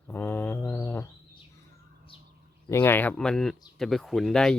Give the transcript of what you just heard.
อ๋อ ยังไงครับมันจะไปขุนได้